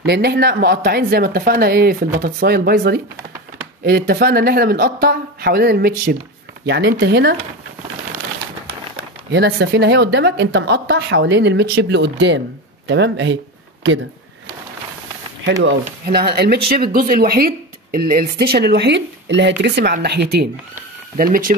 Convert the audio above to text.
لأن إحنا مقطعين زي ما اتفقنا إيه في البطاطسايه البايظه دي، اتفقنا ان إحنا بنقطع حوالين ال midship. يعني انت هنا السفينة اهي قدامك، انت مقطع حوالين ال midship لقدام، تمام اهي كده. حلو قوي. إحنا ال midship الجزء الوحيد، ال station الوحيد اللي هيترسم على الناحيتين، ده ال midship.